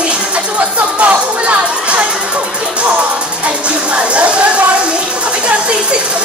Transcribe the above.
อาจจะว่าสมองเวลาที่ให้มันคงเพียงพอ And you my lover boy me ขอไปการันตีสิทธิ์.